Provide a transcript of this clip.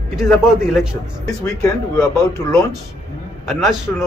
It is about the elections. This weekend we are about to launch a national